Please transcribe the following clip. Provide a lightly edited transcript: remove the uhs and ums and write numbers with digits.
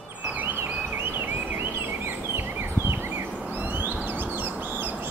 (no speech)